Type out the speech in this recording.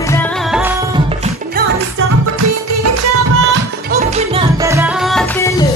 Non stop.